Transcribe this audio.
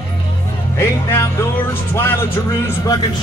Hayden Outdoors, Twyla Giroux's Bucket.